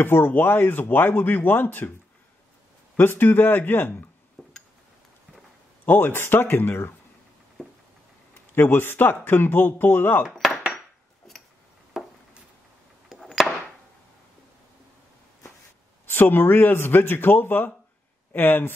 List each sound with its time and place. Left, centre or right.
0.0 s speech: left
3.0 s speech: left
4.4 s a sound: centre
5.9 s speech: left
8.5 s speech: left
10.3 s dishes: centre
11.9 s a sound: centre
13.2 s chop: centre
16.1 s speech: left